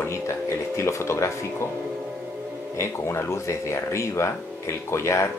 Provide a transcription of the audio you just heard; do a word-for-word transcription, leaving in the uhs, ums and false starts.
Bonita, el estilo fotográfico, ¿eh? Con una luz desde arriba, el collar.